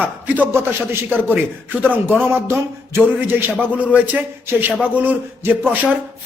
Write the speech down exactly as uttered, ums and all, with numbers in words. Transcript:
কৃতজ্ঞতার সাথে স্বীকার করি। সুতরাং গণমাধ্যম জরুরি যে সেবাগুলো রয়েছে, সেই সেবাগুলোর যে প্রসার।